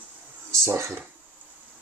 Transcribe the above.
Сахар.